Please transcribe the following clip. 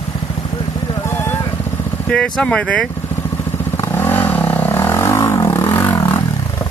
Yeah, somewhere there.